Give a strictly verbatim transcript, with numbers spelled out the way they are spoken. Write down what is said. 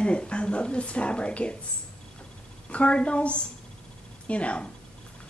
And it, I love this fabric. It's Cardinals, you know.